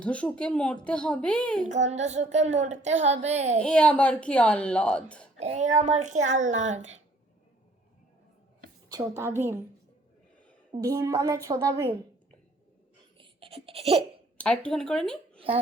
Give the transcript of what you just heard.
শুকে মরতে হবে। গন্ধ শুকে মরতে হবে। এ আবার কি আহ্লাদ। এই আমার কি আহ্লাদ। ছোটা ভীম, ভীম মানে ছোটা ভীম। আরেকটুখানি করে নি।